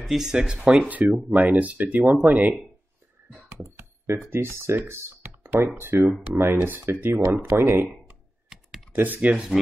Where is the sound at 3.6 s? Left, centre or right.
Right.